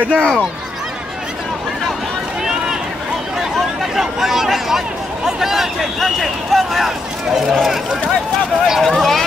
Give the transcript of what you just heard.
Now.